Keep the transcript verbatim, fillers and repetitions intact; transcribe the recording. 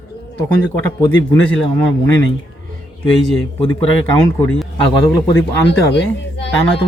তখন যে কটা প্রদীপ গুনেছিলাম আমার মনে নেই। তো এই যে প্রদীপ কটাকে কাউন্ট করি, আর কতগুলো প্রদীপ আনতে হবে তা নয়।